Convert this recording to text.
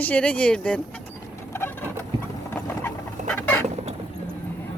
Yere girdin.